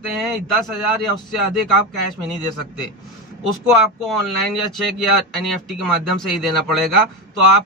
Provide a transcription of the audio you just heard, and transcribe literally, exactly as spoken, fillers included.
हैं। दस हज़ार या उससे अधिक आप कैश में नहीं दे सकते, उसको आपको ऑनलाइन या चेक या N E F T के माध्यम से ही देना पड़ेगा। तो आप।